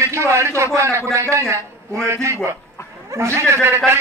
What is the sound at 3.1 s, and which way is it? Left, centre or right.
Speech, right.